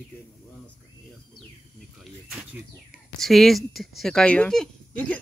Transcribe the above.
Que me duelen las canillas, me caí aquí, chico. Sí, se cayó.